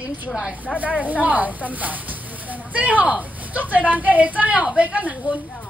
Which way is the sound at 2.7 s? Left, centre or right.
Right.